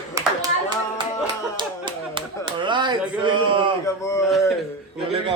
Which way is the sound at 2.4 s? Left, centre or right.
Centre.